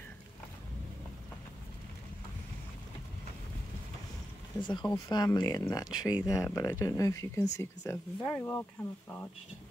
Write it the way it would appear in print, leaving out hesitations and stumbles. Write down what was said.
There's a whole family in that tree there, but I don't know if you can see because they're very well camouflaged.